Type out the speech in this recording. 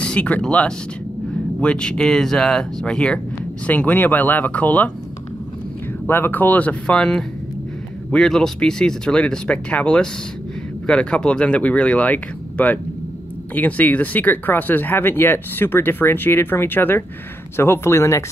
Secret Lust, which is right here, Sanguinea by Lavacolla. Lavacolla is a fun, weird little species. It's related to Spectabilis. We've got a couple of them that we really like, but you can see the secret crosses haven't yet super differentiated from each other. So hopefully in the next